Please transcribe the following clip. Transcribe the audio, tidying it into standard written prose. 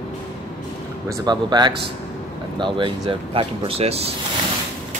With the bubble bags, and now we're in the packing process.